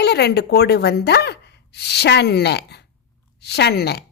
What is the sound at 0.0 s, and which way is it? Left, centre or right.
A woman's voice, left.